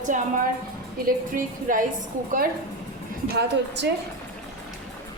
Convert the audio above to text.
হচ্ছে আমার electric rice cooker, ভাত হচ্ছে।